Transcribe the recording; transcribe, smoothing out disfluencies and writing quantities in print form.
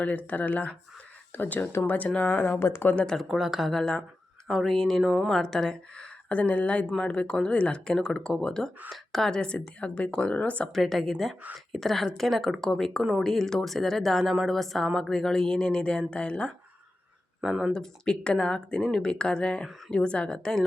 ಇರ್ತಾರಲ್ಲ, ತುಂಬ ಜನ ನಾವು ಬದುಕೋದನ್ನ ತಡ್ಕೊಳಕ್ಕಾಗಲ್ಲ, ಅವರು ಏನೇನೋ ಮಾಡ್ತಾರೆ. ಅದನ್ನೆಲ್ಲ ಇದು ಮಾಡಬೇಕು ಅಂದರೂ ಇಲ್ಲಿ ಹರಕೆನೂ ಕಟ್ಕೋಬೋದು. ಕಾರ್ಯಸಿದ್ಧಿ ಆಗಬೇಕು ಅಂದ್ರೂ ಸಪ್ರೇಟಾಗಿದೆ. ಈ ಥರ ಹರಕೆನ ಕಟ್ಕೋಬೇಕು. ನೋಡಿ, ಇಲ್ಲಿ ತೋರಿಸಿದ್ದಾರೆ ದಾನ ಮಾಡುವ ಸಾಮಗ್ರಿಗಳು ಏನೇನಿದೆ ಅಂತ ಎಲ್ಲ. ನಾನೊಂದು ಪಿಕ್ಕನ್ನು ಹಾಕ್ತೀನಿ, ನೀವು ಬೇಕಾದರೆ ಯೂಸ್ ಆಗುತ್ತೆ.